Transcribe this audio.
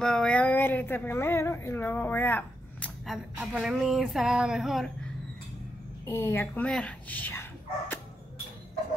Voy a beber este primero y luego voy a poner mi ensalada mejor y a comer. Ya.